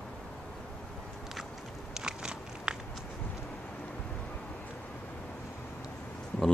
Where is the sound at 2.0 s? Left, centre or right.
Centre.